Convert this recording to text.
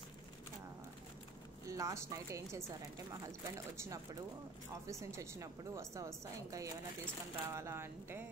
Last night ఏం చేశారంటే, మా హస్బెండ్ వచ్చినప్పుడు, ఆఫీస్ నుంచి వచ్చినప్పుడు వస్తా వస్తా ఇంకా ఏమైనా తీసుకొని రావాలా అంటే.